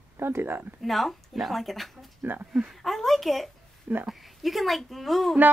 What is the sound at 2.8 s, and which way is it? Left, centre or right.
Speech, centre.